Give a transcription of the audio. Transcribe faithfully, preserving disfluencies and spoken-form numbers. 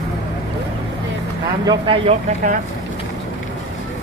น้ำยกได้ยกนะครับ